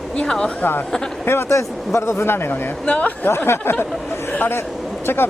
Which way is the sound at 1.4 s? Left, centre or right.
Left.